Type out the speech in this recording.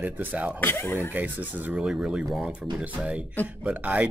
Edit this out, hopefully, in case this is really, really wrong for me to say. But I